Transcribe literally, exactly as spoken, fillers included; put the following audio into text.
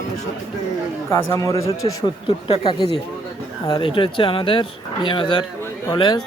কাঁচা মরিচ হচ্ছে সত্তর টাকা কেজি। আর এটা হচ্ছে আমাদের মিয়াবাজার কলেজ।